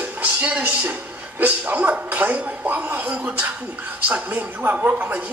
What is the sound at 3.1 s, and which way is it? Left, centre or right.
A woman's voice, right.